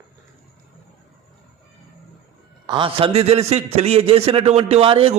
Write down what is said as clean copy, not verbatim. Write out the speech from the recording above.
ఆ సంధి తెలియజేసినటువంటి వారే.